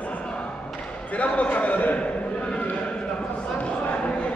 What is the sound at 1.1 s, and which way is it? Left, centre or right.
Speech, left.